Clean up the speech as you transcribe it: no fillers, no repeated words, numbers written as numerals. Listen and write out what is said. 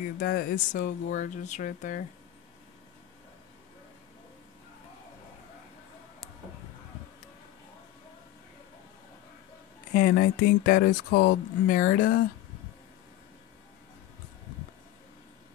That is so gorgeous right there. And I think that is called Merida.